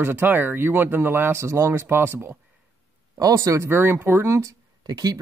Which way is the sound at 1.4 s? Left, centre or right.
Right.